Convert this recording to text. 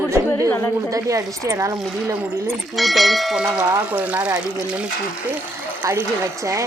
2-3 தட்டி அடிச்சுட்டு என்னால் முடியல முடியல. 2 டைம்ஸ் போனால் வா கொஞ்ச நேரம் அடிக்கணும்னு கூப்பிட்டு அடிக்க வச்சேன்.